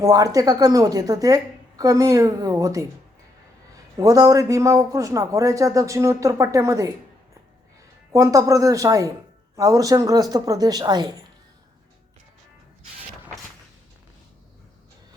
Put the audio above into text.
वाढते का कमी होते? तर ते कमी होते. गोदावरी, भीमा व कृष्णा खोऱ्याच्या दक्षिण उत्तर पट्ट्यामध्ये कोणता प्रदेश आहे? आवर्षणग्रस्त प्रदेश आहे.